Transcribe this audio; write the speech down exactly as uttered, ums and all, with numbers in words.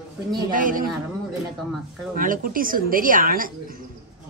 കുഞ്ഞിരാമൻ അറമുതലൊക്കെ മക്കളും. മാളുക്കുട്ടി സുന്ദരിയാണ്.